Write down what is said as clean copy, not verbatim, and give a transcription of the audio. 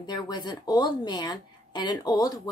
There was an old man and an old